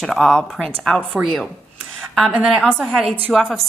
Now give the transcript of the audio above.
Should all print out for you. And then I also had a 2 off of